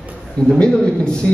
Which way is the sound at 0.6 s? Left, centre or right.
Centre.